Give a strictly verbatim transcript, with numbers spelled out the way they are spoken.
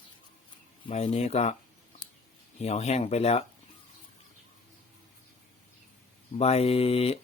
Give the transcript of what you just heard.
ใบนี้ก็ เหี่ยวแห้งไปแล้ว ใบ